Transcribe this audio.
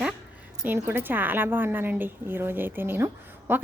నేను కూడా చాలా బాగున్నానండి. ఈరోజైతే నేను ఒక